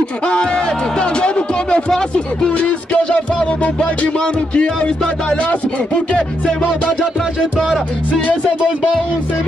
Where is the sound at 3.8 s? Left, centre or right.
Left.